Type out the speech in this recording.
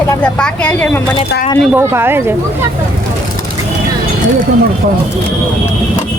બધા પાકે છે, એમાં મને તો આની બહુ ભાવે છે.